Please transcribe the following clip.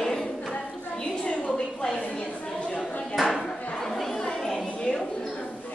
You two will be playing against each other, okay? And you.